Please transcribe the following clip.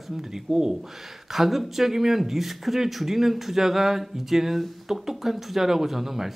말씀드리고, 가급적이면 리스크를 줄이는 투자가 이제는 똑똑한 투자라고 저는